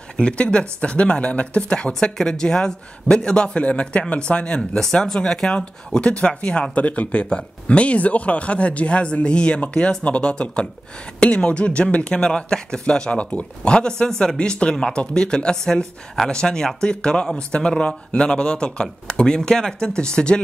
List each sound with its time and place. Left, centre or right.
0.2 s speech: left
4.6 s speech: centre